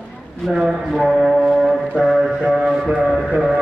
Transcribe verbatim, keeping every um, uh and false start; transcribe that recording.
นะโมตัสสะภะคะ